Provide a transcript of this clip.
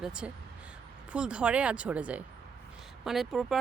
ফুল ধরে আর ঝরে যায়, মানে প্রপার।